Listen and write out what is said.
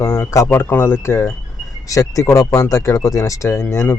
ಕಾಪಾಡ್ಕೊಳ್ಳೋದಕ್ಕೆ ಶಕ್ತಿ ಕೊಡಪ್ಪ ಅಂತ ಕೇಳ್ಕೊತೀನಿ ಅಷ್ಟೇ, ಇನ್ನೇನು.